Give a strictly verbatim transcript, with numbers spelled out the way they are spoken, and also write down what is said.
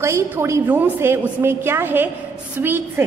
कई थोड़ी रूम्स है, उसमें क्या है? स्वीट्स है।